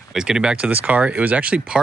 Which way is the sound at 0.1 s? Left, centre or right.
Centre.